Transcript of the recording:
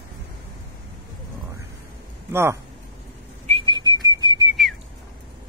Na.